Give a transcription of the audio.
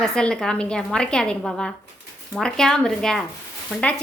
ஸ்பெஷல்னு காமிங்க. முறைக்காதீங்க பாபா, முறைக்காமல் இருங்க. கொண்டாச்சி.